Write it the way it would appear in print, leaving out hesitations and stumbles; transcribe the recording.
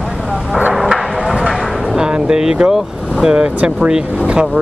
And there you go, the temporary cover.